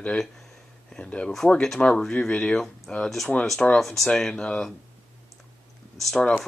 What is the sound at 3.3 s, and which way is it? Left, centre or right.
Speech, centre.